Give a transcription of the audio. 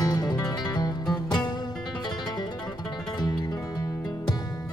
(no speech)